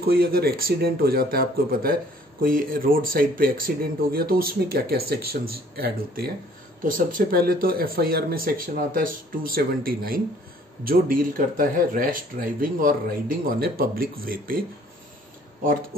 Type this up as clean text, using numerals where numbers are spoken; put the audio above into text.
कोई अगर एक्सीडेंट हो जाता है, आपको पता है कोई रोड साइड पे एक्सीडेंट हो गया तो उसमें क्या क्या सेक्शंस ऐड होते हैं। तो सबसे पहले तो एफआईआर में सेक्शन आता है 279 जो डील करता है रैश ड्राइविंग और riding on a public way पे। और